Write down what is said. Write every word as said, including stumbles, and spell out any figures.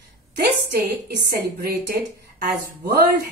This day is celebrated as World